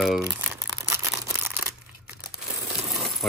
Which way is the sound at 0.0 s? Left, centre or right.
Centre.